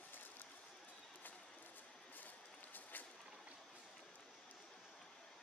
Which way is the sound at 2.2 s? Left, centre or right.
Left.